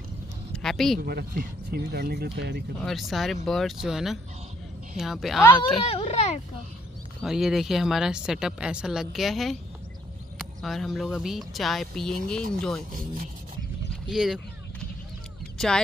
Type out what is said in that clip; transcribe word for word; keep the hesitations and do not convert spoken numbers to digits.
Happy. दोबारा चीनी डालने के लिए तैयारी कर। और सारे बर्ड्स जो है ना यहाँ पे आके, और ये देखिए हमारा सेटअप ऐसा लग गया है और हम लोग अभी चाय पियेंगे, इंजॉय करेंगे। ये देखो चाय।